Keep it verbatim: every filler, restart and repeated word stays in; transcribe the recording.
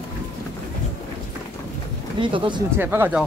呢度都算斜，不過就。